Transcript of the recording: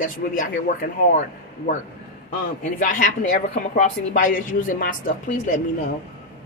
That's really out here working hard work. And if y'all happen to ever come across anybody that's using my stuff, please let me know.